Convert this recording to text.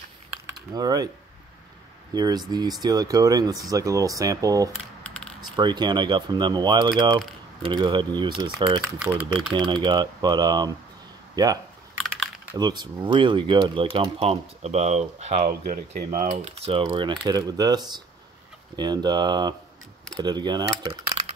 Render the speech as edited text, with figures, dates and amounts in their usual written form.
All right, here is the Steelit coating. This is like a little sample spray can I got from them a while ago. I'm gonna go ahead and use this first before the big can I got, but yeah, it looks really good. Like, I'm pumped about how good it came out. So we're gonna hit it with this and hit it again after.